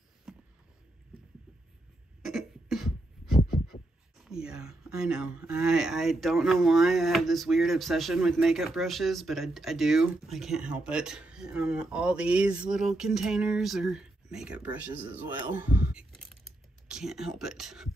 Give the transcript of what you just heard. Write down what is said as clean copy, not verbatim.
Yeah, I know. I don't know why I have this weird obsession with makeup brushes, but I do. I can't help it. And all these little containers are makeup brushes as well. Can't help it.